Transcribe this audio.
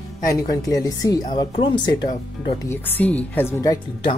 And you can clearly see our Chrome setup.exe has been rightly